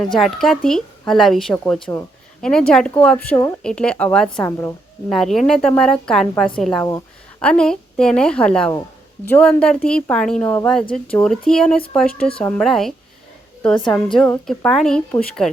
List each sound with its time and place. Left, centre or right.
0.1 s a woman's voice: centre
6.8 s a woman's voice: centre
13.7 s a woman's voice: centre
14.1 s a woman's voice: centre